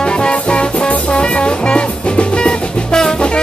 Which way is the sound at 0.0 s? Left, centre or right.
Left.